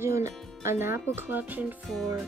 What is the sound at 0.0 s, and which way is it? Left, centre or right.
Speech, right.